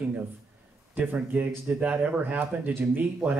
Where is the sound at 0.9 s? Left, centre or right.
Right.